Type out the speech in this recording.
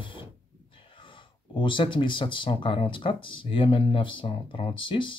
و 7744 هي من 936.